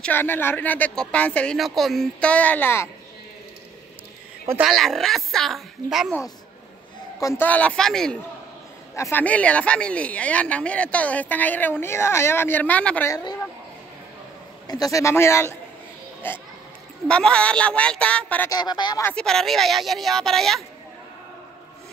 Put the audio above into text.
Anda en las ruinas de Copán, se vino con toda la raza, andamos con toda la familia, ahí andan, miren todos, están ahí reunidos, allá va mi hermana para allá arriba. Entonces vamos a dar la vuelta para que después vayamos así para arriba, ya Jenny ya va para allá.